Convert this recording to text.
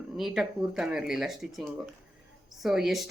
ನೀಟಾಗಿ ಕೂರ್ತಾನೂ ಇರಲಿಲ್ಲ stitching. So ಎಷ್ಟು.